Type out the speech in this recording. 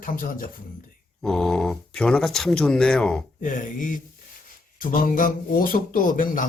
탐색한 작품입니다. 변화가 참 좋네요. 예, 이 두만강 오석도.